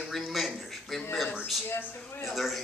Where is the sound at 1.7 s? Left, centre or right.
Left.